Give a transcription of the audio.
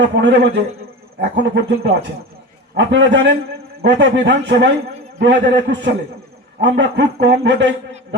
15 বাজে এখনো পর্যন্ত আছেন। আপনারা জানেন, গত বিধানসভায় 2021 সালে আমরা খুব কম ভোটে।